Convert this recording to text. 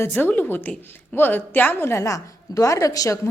सजवलं होते व त्या मुलाला द्वाररक्षक.